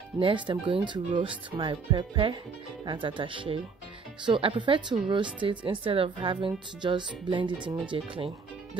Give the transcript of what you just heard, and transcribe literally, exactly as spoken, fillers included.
Next, I'm going to roast my pepper and tatashe. So I prefer to roast it instead of having to just blend it immediately.